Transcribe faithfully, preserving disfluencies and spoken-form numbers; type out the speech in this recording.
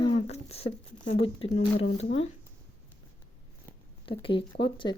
Так, це, мабуть, під номером два. Такий котик.